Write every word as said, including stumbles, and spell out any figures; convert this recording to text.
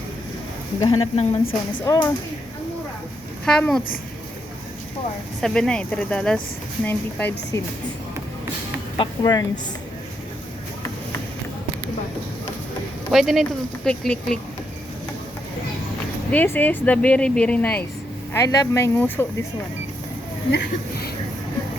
Naghahanap ng mansones. Oh, Ang mura. Hamots. Four. Sabi na eh, three dollars ninety-five cents. Popcorns. Diba? Why do you need to click, click, click? This is the very, very nice. I love my nguso, this one.